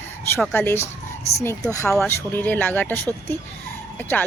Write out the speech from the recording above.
সকালের স্নিগ্ধ হাওয়া শরীরে লাগাটা সত্যি একটা।